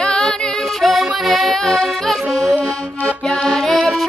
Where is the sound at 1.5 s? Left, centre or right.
Centre.